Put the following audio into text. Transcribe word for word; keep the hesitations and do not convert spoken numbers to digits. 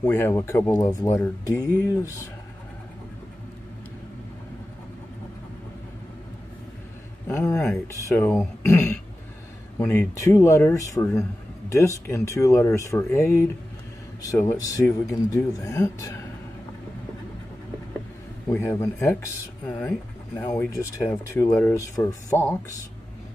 We have a couple of letter D's. All right, so we need two letters for disc and two letters for aid. So let's see if we can do that. We have an X. All right, now we just have two letters for fox.